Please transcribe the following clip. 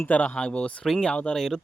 ಥರ ಆಗ್ಬೋದು, ಸ್ಪ್ರಿಂಗ್ ಯಾವ ಥರ ಇರುತ್ತೆ.